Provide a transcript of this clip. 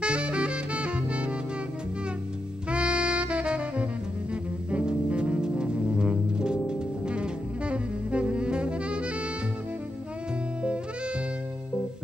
(no speech)